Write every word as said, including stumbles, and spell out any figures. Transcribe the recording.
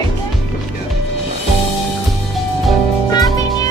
Happy New